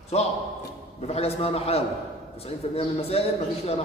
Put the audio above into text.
صعب. يبقى في حاجة اسمها محاور، 90% من المسائل مفيش فيها.